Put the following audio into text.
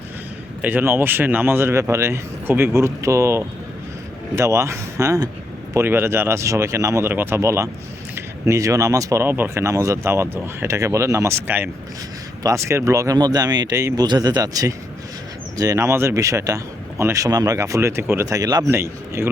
এই জন্য অবশ্যই নামাজের ব্যাপারে খুবই গুরুত্ব দেওয়া, হ্যাঁ, পরিবারে যারা আছে সবাইকে নামাজের কথা বলা, নিজেও নামাজ পড়া, অপরকে নামাজের দাওয়াত দেওয়া, এটাকে বলে নামাজ কায়েম। তো আজকের ব্লগের মধ্যে আমি এটাই বোঝাতে চাচ্ছি যে নামাজের বিষয়টা অনেক সময় আমরা গাফিলতি করে থাকি, লাভ নেই এগুলো।